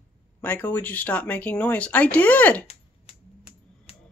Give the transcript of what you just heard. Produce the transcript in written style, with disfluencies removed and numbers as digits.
Michael, would you stop making noise? I did!